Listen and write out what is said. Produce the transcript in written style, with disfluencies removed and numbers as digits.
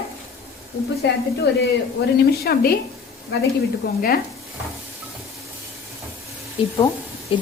உப்பு சேர்த்துட்டு ஒரு நிமிஷம் அப்படி வதக்கி விட்டுக்கோங்க. இப்போ.